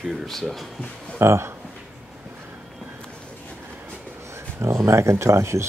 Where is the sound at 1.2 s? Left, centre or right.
Right.